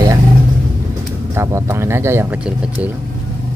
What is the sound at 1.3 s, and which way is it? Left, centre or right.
Speech, centre.